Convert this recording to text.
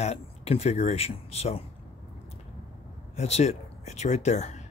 That configuration. So that's it. It's right there.